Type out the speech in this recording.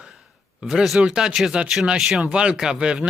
W rezultacie zaczyna się walka wewnętrzna.